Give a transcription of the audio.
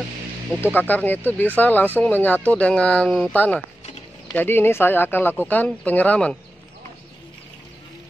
Untuk akarnya itu bisa langsung menyatu dengan tanah. Jadi ini saya akan lakukan penyiraman.